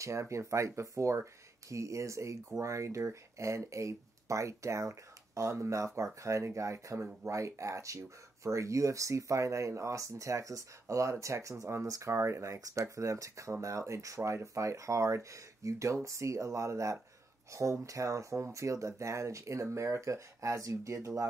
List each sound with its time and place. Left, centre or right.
0.0 s speech: right